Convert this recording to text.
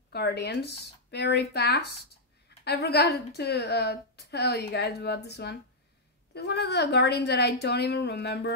Guardians. Very fast. I forgot to tell you guys about this one. This is one of the Guardians that I don't even remember.